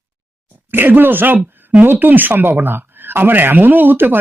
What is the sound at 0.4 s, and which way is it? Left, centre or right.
Speech, right.